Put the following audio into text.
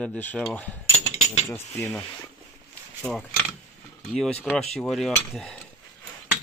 Дешева запчастина. Так, є ось кращі варіанти.